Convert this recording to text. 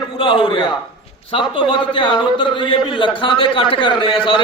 پورا ہو رہیا۔ سب توں ودھ دھیان ادھر دئیے وی لکھاں دے اکٹھ کرنے آ سارے۔